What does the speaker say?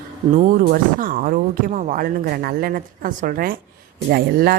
100 வருஷம் ஆரோக்கியமாக வாழணுங்கிற நல்லெண்ணத்தில் தான் சொல்கிறேன். இதை எல்லா.